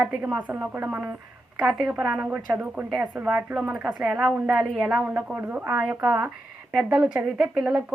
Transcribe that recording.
కార్తీక మాసంలో కూడా మనం కార్తీక పురాణం కూడా చదువుకుంటే అసలు వాటిలో మనకు అసలు ఎలా ఉండాలి, ఎలా ఉండకూడదు, ఆ యొక్క పెద్దలు చదివితే పిల్లలకు.